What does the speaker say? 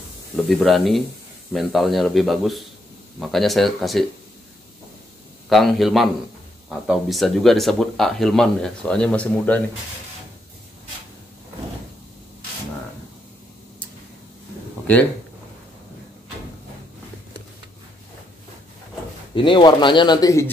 Lebih berani, mentalnya lebih bagus. Makanya saya kasih Kang Hilman, atau bisa juga disebut A Hilman ya, soalnya masih muda nih. Nah, oke. Ini warnanya nanti hijau.